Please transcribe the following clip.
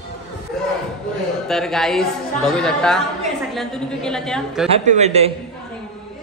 तर गाईस, बघू शकता. सगळ्यांतून केला त्या. Happy birthday.